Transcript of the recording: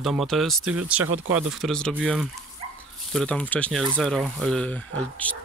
Wiadomo, to jest z tych trzech odkładów, które zrobiłem, które tam wcześniej L0, L.